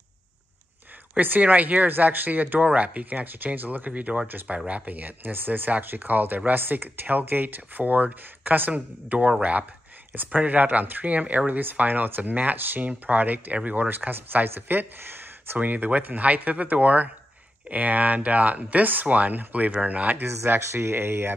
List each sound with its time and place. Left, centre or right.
1.1 s speech: right
15.6 s speech: right
20.4 s speech: right